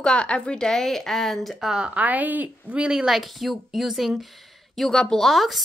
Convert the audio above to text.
Yoga every day, and I really like using yoga blocks.